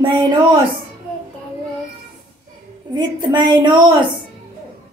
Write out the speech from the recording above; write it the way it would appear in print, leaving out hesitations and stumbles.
My nose. With my nose.